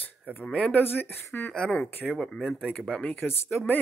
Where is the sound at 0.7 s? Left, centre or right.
Left.